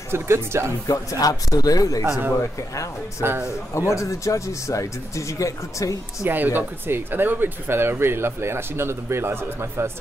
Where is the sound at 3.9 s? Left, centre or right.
Left.